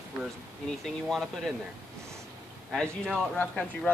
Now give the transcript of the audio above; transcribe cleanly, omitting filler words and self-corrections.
For anything you want to put in there. As you know, at Rough Country